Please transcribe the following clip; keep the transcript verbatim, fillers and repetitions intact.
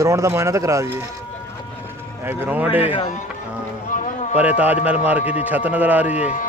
Ground का मुआयना तो करा दीजिए। ये ग्राउंड है, हाँ, पर ताज महल मार्केट की छत नज़र आ रही है।